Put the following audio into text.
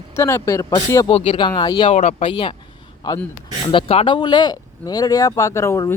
எத்தனை பேர் பசியை போக்கியிருக்காங்க ஐயாவோட பையன். அந்த கடவுளே நேரடியாக பார்க்குற ஒரு.